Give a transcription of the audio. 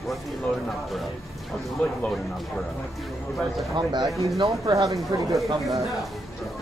What's he loading up for us? What's Slick loading up for us? It's a comeback. He's known for having pretty good comebacks.